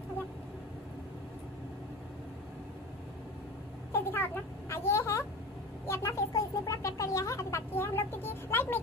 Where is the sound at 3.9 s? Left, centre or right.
Left.